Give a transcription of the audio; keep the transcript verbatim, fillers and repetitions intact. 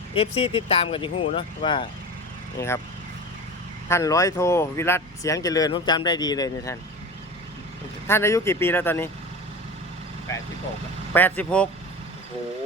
FC ติดตามกันที่หูเนาะว่า นี่ครับ ท่านร้อยโทวิรัตเสียงเจริญผมจำได้ดีเลยเนี่ยท่าน ท่านอายุกี่ปีแล้วตอนนี้ แปดสิบหก แปดสิบหกโอ้โห.